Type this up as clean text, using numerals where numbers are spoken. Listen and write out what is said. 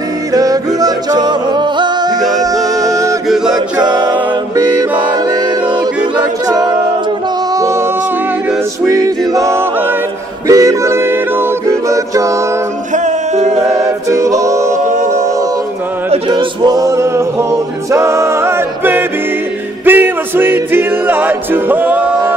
Need a good luck charm. You got the good luck charm. Be my little good luck charm. What the sweetest sweet delight. Be my little good luck charm. To have to hold. I just wanna hold you tight, baby. Be my sweet delight to hold.